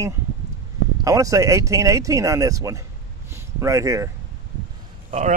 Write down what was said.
I want to say 1818 on this one right here. All right.